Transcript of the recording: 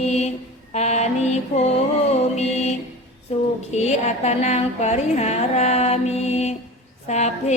Anīgho homi. Sukhī attānaṃ pariharāmi. Sabbe